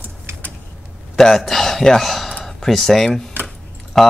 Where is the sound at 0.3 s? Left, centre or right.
Right.